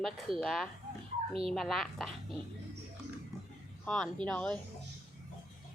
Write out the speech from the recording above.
มะเขือ มีมะระจ้ะนี่ ห่อนพี่น้องเอ้ย